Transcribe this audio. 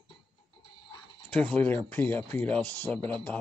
Specifically their pee. I peed out since I've been at the